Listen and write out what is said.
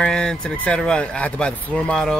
And etc. I had to buy the floor model.